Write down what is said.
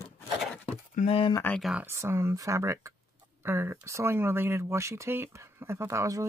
And then I got some fabric or sewing related washi tape. I thought that was really